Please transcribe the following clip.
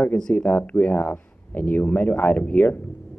You can see that we have a new menu item here.